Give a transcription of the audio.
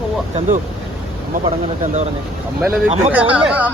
ചന്തു, അമ്മ പടം കണ്ടിട്ട് എന്താ പറഞ്ഞേ? അമ്മ പോലെ.